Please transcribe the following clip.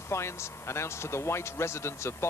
Defiance announced to the white residents of